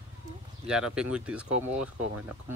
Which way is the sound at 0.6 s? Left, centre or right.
Centre.